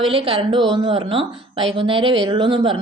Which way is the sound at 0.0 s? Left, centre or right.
Right.